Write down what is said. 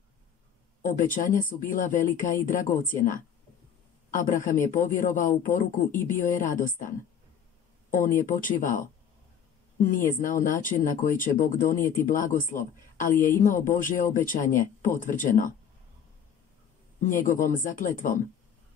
Obećanja su bila velika i dragocjena. Abraham je povjerovao u poruku i bio je radostan. On je počivao. Nije znao način na koji će Bog donijeti blagoslov, ali je imao Božje obećanje, potvrđeno njegovom zakletvom.